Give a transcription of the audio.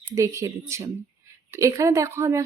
দেখিয়ে দিচ্ছি আমি। তো এখানে দেখো আমি।